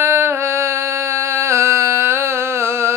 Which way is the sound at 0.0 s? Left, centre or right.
Right.